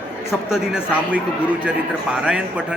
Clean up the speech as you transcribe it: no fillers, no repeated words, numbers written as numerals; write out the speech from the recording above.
सप्तदिन सामूहिक गुरुचरित्र पारायण पठण.